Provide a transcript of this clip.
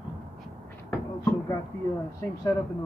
Also got the same setup in the